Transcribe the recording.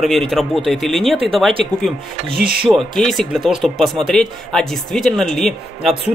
Проверить, работает или нет. И давайте купим еще кейсик для того, чтобы посмотреть, а действительно ли отсюда.